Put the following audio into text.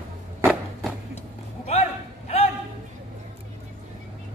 Bubar, jalan.